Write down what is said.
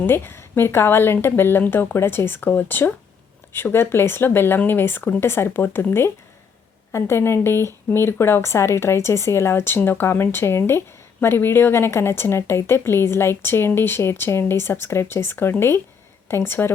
మీరు కావాలంటే బెల్లంతో కూడా చేసుకోవచ్చు. షుగర్ ప్లేస్లో బెల్లంని వేసుకుంటే సరిపోతుంది. అంతేనండి. మీరు కూడా ఒకసారి ట్రై చేసి ఎలా వచ్చిందో కామెంట్ చేయండి. మరి వీడియో కనుక నచ్చినట్టయితే ప్లీజ్ లైక్ చేయండి, షేర్ చేయండి, సబ్స్క్రైబ్ చేసుకోండి. Thanks for.